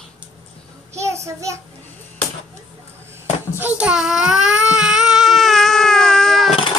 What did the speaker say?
Here, Sophia. Hey guys.